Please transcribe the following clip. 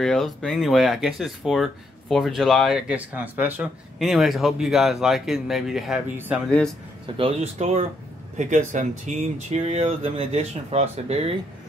But anyway, I guess it's for 4th of July. I guess kind of special. Anyways, I hope you guys like it and maybe to have you some of this. So go to your store, pick up some Team Cheerios limited edition Frosted Berry.